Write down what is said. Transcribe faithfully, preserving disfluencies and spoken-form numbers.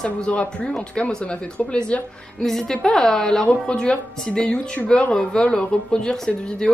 Ça vous aura plu, en tout cas moi ça m'a fait trop plaisir. N'hésitez pas à la reproduire si des youtubeurs veulent reproduire cette vidéo.